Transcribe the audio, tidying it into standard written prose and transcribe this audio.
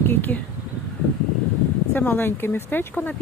Скільки. Це маленьке містечко на